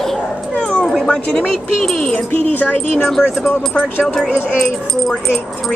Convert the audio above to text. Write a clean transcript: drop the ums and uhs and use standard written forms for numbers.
No, we want you to meet Petey, and Petey's ID number at the Baldwin Park Shelter is A483.